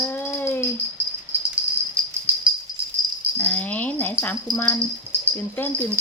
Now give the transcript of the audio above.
ย ไหนไหนสามกุมารตื่นเต้นตื่น